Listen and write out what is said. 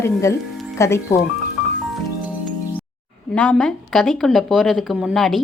வாருங்கள் கதைப்போம். நாம் கதைக்குள்ளே போகிறதுக்கு முன்னாடி.